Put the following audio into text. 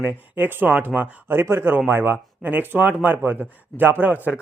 108માં refer કરવામાં આવ્યા અને 108 મારફત જાફરાબાદ સરકાર.